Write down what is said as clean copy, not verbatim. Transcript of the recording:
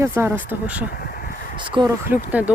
Зараз, того що скоро хлюпне.